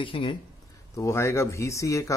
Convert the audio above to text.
लिखेंगे तो वो आएगा VCA का।